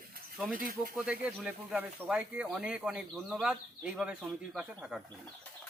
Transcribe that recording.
সমিতির পক্ষ থেকে ধুলেপুর গ্রামের সবাইকে অনেক অনেক ধন্যবাদ এইভাবে সমিতির পাশে থাকার জন্য।